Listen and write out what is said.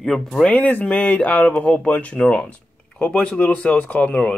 Your brain is made out of a whole bunch of neurons, a whole bunch of little cells called neurons.